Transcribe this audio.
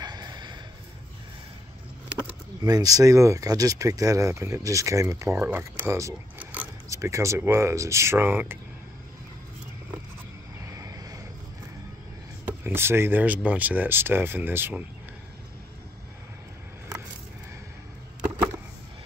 I mean, see, look, I just picked that up and it just came apart like a puzzle. It's because it shrunk. And see, there's a bunch of that stuff in this one.